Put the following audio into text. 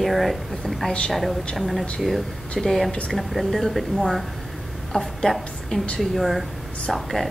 Layer it with an eyeshadow, which I'm going to do today. I'm just going to put a little bit more of depth into your socket.